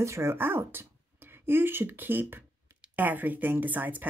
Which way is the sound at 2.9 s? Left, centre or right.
Right.